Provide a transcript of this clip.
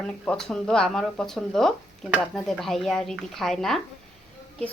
অনেক পছন্দ, আমারও পছন্দ, কিন্তু আপনাদের ভাইয়া রিদি খায় না। কিছু।